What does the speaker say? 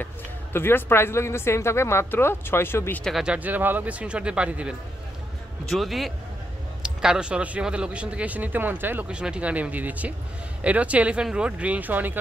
তো ভিউয়ার্স, প্রাইসগুলো কিন্তু সেম থাকবে, মাত্র 620 টাকা। যার যেটা ভালো লাগবে স্ক্রিনশট দিয়ে পাঠিয়ে দিবেন। যদি কারো সরাসরি আমাদের লোকেশন থেকে এসে নিতে মন চায়, লোকেশনের ঠিকানা আমি দিয়ে দিচ্ছি। এটা হচ্ছে elephant road, green Swarnika.